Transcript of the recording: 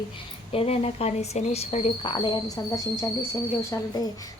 ఏదైనా కానీ శనీశ్వరుడి యొక్క ఆలయాన్ని సందర్శించండి. శని దోషాలుంటే.